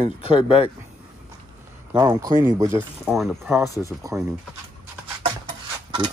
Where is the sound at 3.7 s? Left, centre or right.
Centre.